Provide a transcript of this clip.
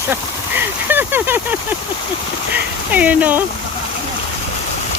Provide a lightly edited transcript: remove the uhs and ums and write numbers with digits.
Ayun o.